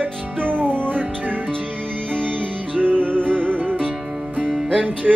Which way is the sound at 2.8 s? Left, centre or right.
Right.